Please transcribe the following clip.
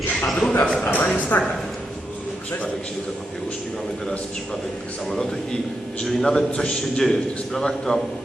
A druga sprawa jest taka. Przypadek księdza Popiełuszki, mamy teraz przypadek tych samolotów i jeżeli nawet coś się dzieje w tych sprawach, to